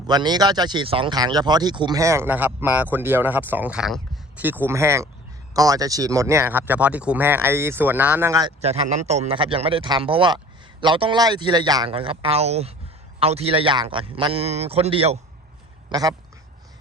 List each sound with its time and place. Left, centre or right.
0.1 s a man's voice: centre